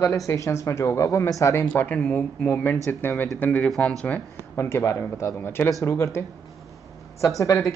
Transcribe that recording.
वाले सेशंस में जो होगा वो मैं सारे इंपॉर्टेंट मूवमेंट्स जितने हुए, जितने रिफॉर्म्स हुए हैं उनके बारे में बता दूंगा। चलिए शुरू करते हैं। सबसे पहले देखिए।